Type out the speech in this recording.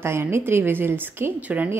3 విజిల్స్కి. చూడండి.